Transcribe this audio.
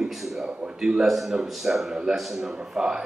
Weeks ago, or do lesson number 7 or lesson number 5.